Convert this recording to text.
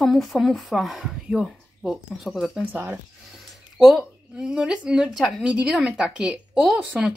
Muffa, muffa. Io, boh, non so cosa pensare. O, non, cioè, mi divido a metà che o sono.